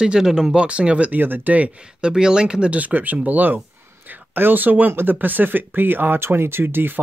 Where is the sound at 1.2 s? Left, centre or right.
Right.